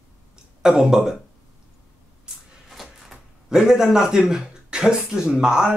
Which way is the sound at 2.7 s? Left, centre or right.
Centre.